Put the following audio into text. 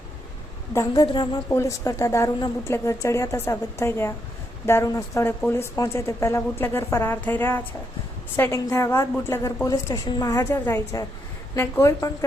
ધાંગધ્રામાં police કરતા દારૂના bootlegger ચડિયાતા સાબિત થઈ ગયા. દારૂના સ્થળે પોલીસ પહોંચે તે પહેલા બુટલેગર ફરાર થઈ રહ્યા છે. સેટિંગ થયા બાદ બુટલેગર પોલીસ સ્ટેશનમાં હાજર થાય છે ને કોઈ પણ.